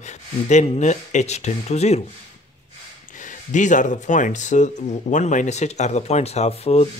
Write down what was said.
Then h tend to 0. These are the points, 1 minus h are the points of